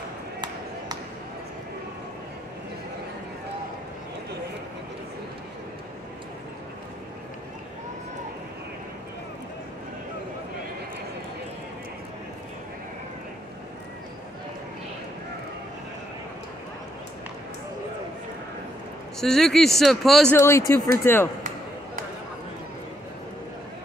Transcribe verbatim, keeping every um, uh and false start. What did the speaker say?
Suzuki's supposedly two for two.